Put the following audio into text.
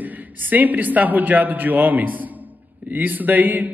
Sempre está rodeado de homens. Isso daí.